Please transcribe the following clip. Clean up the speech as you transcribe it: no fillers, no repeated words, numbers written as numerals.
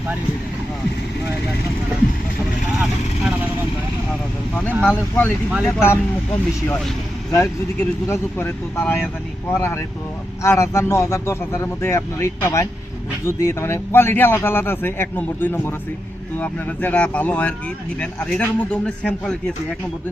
বাড়ি 9,000, 10,000, 10,000, 8,000 মানে মালের কোয়ালিটি দাম কম বেশি হয়। যাই হোক, যদি কেউ যোগাযোগ করে তো তারা জানি করার হারে তো 8,000, 9,000, 10,000-এর মধ্যে আপনারা ইট পাবেন। যদি তার মানে কোয়ালিটি আলাদা আলাদা আছে, 1 নম্বর 2 নম্বর আছে, তো আপনারা যেটা ভালো হয় আর কি নিবেন। আর এটার মধ্যে অনেক সেম কোয়ালিটি আছে, 1 নম্বর 2।